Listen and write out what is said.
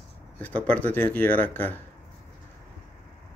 Esta parte tiene que llegar acá.